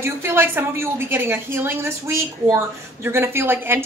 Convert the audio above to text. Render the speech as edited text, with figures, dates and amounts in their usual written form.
I do feel like some of you will be getting a healing this week, or you're going to feel like